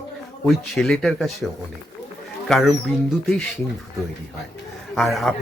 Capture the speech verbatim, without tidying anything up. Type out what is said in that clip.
ওই ছেলেটার কাছে অনেক, কারণ বিন্দুতেই সিন্ধু তৈরি হয়। আর।